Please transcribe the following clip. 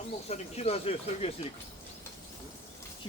목사님 기도하세요. 설교했으니까.